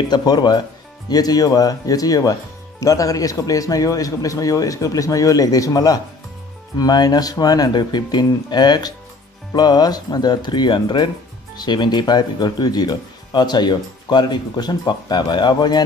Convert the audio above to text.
त 4 भयो, यो चाहिँ यो भयो, यो चाहिँ यो भयो। गर्दाखेरि यसको प्लेसमा यो, यसको प्लेसमा यो, यसको प्लेसमा यो लेख्दैछु म ल। -115x plus 375 equal to 0। अच्छा, यो क्वाड्रेटिक इक्वेसन पक्का भयो। अब यहाँ।